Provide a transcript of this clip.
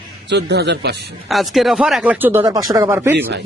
14,500। আজকের অফার 1,14,500 টাকা per piece. ভাই।